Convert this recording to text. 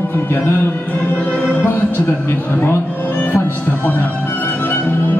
Qilganim barchadan mehribon farishta onam.